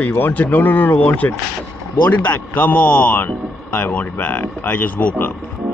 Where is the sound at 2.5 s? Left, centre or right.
Left.